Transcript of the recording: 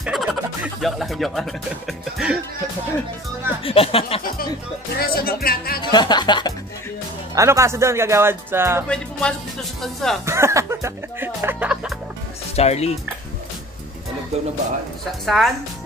Joke lang, joke lang. Seryoso ng grata. Ano kaso doon gagawad sa Hindi pwede pumasok dito sa Tanza. Charlie? Sa loob daw ng bahay. Saan?